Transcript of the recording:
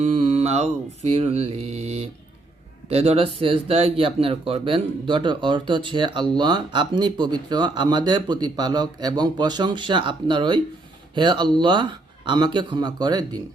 গফিরলি। তো এই দোয়াটা সেজদায় গিয়ে আপনারা করবেন। দোয়াটার অর্থ হচ্ছে, আল্লাহ আপনি পবিত্র, আমাদের প্রতিপালক এবং প্রশংসা আপনারই, হে আল্লাহ আমাকে ক্ষমা করে দিন।